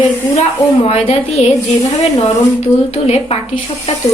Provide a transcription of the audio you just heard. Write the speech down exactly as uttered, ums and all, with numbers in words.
গুঁড়া ও ময়দা দিয়ে যেভাবে নরম তুলতুলে পাটিসাপটা।